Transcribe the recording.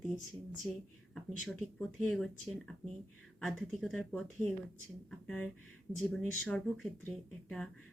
দিয়েছেন যে আপনি সঠিক পথে এগোচ্ছেন, আপনি আধ্যাত্মিকতার পথে এগোচ্ছেন, আপনার জীবনের সর্বক্ষেত্রে একটা।